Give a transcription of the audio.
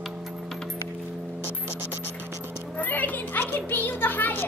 I can beat you the highest.